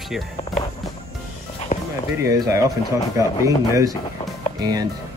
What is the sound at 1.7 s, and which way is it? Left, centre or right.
Music, left.